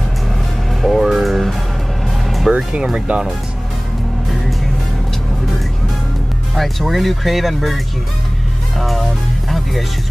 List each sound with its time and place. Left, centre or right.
0.8 s speech: centre
2.0 s vehicle: centre
2.5 s speech: right
6.5 s speech: centre
8.7 s music: centre